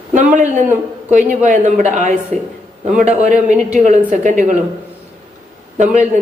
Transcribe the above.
നമ്മളിൽ നിന്നും കൊഴിഞ്ഞുപോയ നമ്മുടെ ആയുസ്, നമ്മുടെ ഓരോ മിനിറ്റുകളും സെക്കൻഡുകളും നമ്മളിൽ.